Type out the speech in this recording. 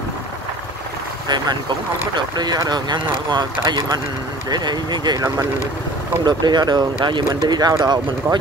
Thì mình cũng không có được đi ra đường nha mọi người, tại vì mình chỉ thị như vậy là mình không được đi ra đường, tại vì mình đi ra đồ mình có.